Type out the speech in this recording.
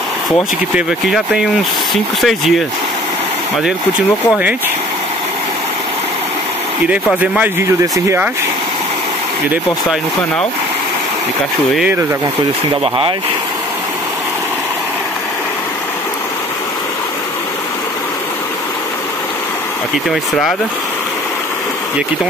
Forte que teve aqui já tem uns 5, 6 dias. Mas ele continua corrente. Irei fazer mais vídeo desse riacho. Irei postar aí no canal. De cachoeiras, alguma coisa assim da barragem. Aqui tem uma estrada. E aqui tem